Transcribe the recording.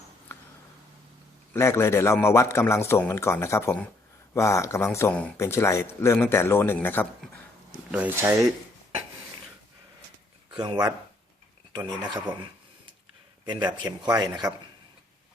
แรกเลยเดี๋ยวเรามาวัดกำลังส่งกันก่อนนะครับผมว่ากำลังส่งเป็นเช่นไรเริ่มตั้งแต่โล1นะครับ โดยใช้ เครื่องวัด ตัวนี้นะครับผม เป็นแบบเข็มไขว้นะครับ